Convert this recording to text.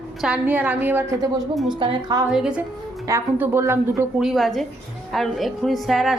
চাটনি আর আমি এবার খেতে বসবো। মুস্কানের খাওয়া হয়ে গেছে। এখন তো বললাম 2:20 বাজে, আর এক্ষুনি স্যার।